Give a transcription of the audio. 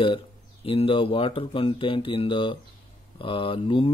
In the water content in the lumen.